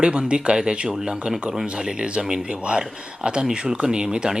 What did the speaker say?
बंदी कायद्याचे उल्लंघन करून झालेले जमीन व्यवहार आता निशुल्क, नियमित आणि.